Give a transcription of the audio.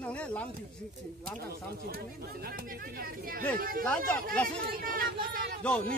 Nangne lam chi, lam kangsam chi. Dei, lam chot, lasi. Jo, ni.